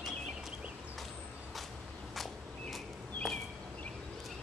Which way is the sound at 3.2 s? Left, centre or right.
Centre.